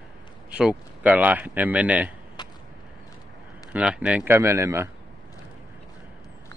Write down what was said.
Sukka lähde menee. Lähden kävelemään.